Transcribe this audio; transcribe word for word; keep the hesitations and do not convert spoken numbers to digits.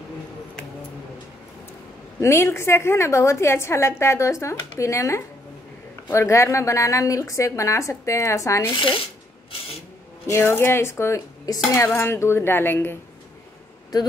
Milk shake है ना, बहुत ही अच्छा लगता है दोस्तों पीने में, और घर में banana milk shake बना सकते हैं आसानी से। ये हो गया, इसको इसमें अब हम दूध डालेंगे। तो।